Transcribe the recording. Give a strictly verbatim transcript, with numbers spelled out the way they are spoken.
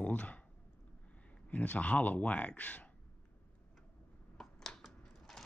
And it's a hollow wax.